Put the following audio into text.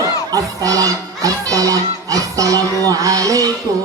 আসসালাম, আসসালাম, আসসালামু আলাইকুম।